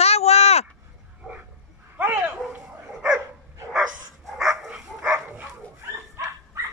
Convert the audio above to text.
¡Agua!